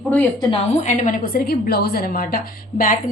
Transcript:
ఇప్పుడు చెప్తున్నాము. అండ్ మనకు వచ్చరికి బ్లౌజ్ అనమాట. బ్యాక్.